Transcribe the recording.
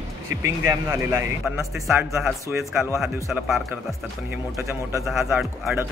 Shipping jam झालेला आहे. 50 ते 60 जहाज सुएज कालवा हा दिवसाला पार करत असतात, पण हे मोठ्याच्या मोठं जहाज.